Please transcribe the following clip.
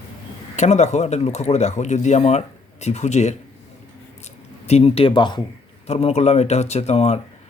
কেন দেখো, একটা লক্ষ্য করে দেখো, যদি আমার ত্রিভুজের তিনটে বাহু, ধর মনে করলাম এটা হচ্ছে তোমার।